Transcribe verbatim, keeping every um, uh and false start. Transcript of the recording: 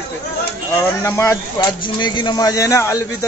और नमाज आज जुमे की नमाज है ना, अलविदा।